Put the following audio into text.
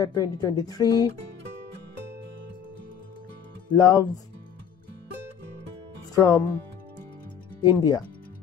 2023, love from India.